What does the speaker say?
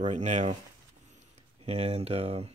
Right now. And